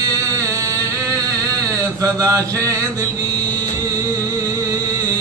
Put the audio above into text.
सदा शे दिलगीर।